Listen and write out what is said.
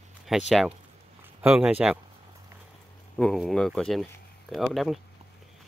2 sào, hơn 2 sào. Mọi người coi xem này, cái ớt đắp này.